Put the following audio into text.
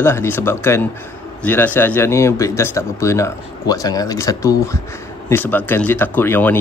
Lah, disebabkan Zid rasa Axia ni brake dust tak berapa nak kuat sangat. Lagi satu, disebabkan Zid takut yang warna.